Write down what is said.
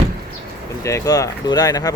สนใจก็ดูได้นะครับ